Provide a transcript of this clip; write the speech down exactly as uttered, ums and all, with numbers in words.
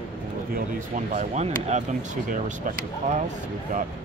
We'll reveal these one by one and add them to their respective piles. We've got